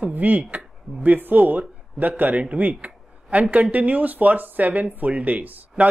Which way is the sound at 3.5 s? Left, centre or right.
Right.